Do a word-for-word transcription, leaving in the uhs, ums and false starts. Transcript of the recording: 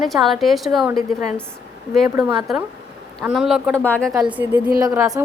చాలా టేస్ట్గా ఉండిద్ది ఫ్రెండ్స్. వేపుడు మాత్రం అన్నంలో కూడా బాగా కలిసిద్ది. దీనిలోకి రసం.